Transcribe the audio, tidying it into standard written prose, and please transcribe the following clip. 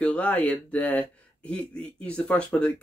Cool eye, and he's the first one that